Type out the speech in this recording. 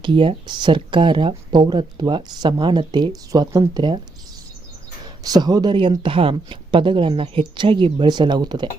ಸರ್ಕಾರ, ಪೌರತ್ವ, ಸಮಾನತೆ, ಸ್ವಾತಂತ್ರ್ಯ, ಸಹೋದರಿಯಂತಹ ಪದಗಳನ್ನು ಹೆಚ್ಚಾಗಿ ಬಳಸಲಾಗುತ್ತದೆ.